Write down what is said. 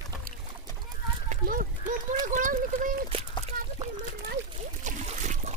मोरे गोड़ा में तो।